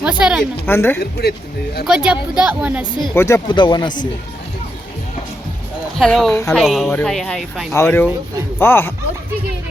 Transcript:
ಮೊಸರನ್ನ. ಅಂದ್ರೆ? ಕೊಜಪ್ಪುದ ಒನಸು. ಕೊಜಪ್ಪುದ ವನಸ್ಸು. Hello. Hello, how are you? Hi, hi, fine. ಅವರು.